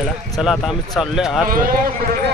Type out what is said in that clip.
चला, आता आम्ही चाललोय आतमध्ये.